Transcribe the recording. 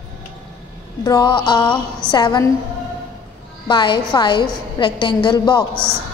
Draw a 7 by 5 rectangle box.